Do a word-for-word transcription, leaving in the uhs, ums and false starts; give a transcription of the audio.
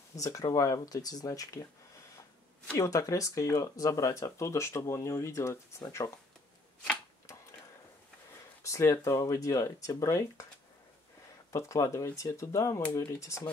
Закрывая вот эти значки. И вот так резко ее забрать оттуда, чтобы он не увидел этот значок. После этого вы делаете break, подкладываете эту даму и говорите: смотри.